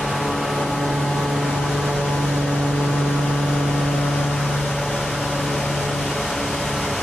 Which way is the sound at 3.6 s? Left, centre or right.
Centre.